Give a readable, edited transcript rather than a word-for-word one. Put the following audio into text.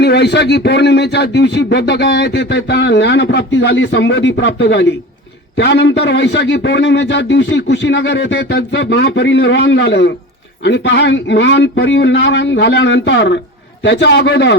वैशाखी पौर्णिमेच्या दिवशी बोधगया येथे त्यांना ज्ञानप्राप्ती झाली, संबोधी प्राप्त झाली. त्यानंतर वैशाखी पौर्णिमेच्या दिवशी कुशीनगर येथे त्यांचं महापरिनिर्वाण झालं. आणि महान परिनिर्वाण झाल्यानंतर त्याच्या अगोदर.